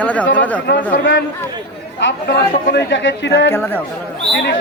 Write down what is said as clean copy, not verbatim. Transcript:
গ্রহণ করবেন। আপনারা সকলেই যাকে চিনেন, যিনি।